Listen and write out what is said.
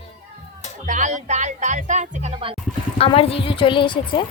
ডালটা আছে কেন? আমার জিজু চলে এসেছে।